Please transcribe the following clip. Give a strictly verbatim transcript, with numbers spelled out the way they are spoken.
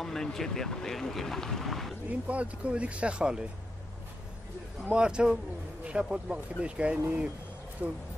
Ամեն ինչ է տեղ տեղին կենա։ Իմ կարծիքով էդիկ սխալ է։ Մարդը շաբաթ մախի մեջ կայնի։